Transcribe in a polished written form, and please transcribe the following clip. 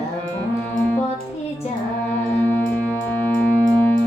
বন পথে যায়।